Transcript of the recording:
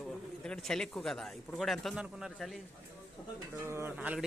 ఎందుకంటే చలి ఎక్కువ కదా. ఇప్పుడు కూడా ఎంత ఉందనుకున్నారు చలి? ఇప్పుడు 4.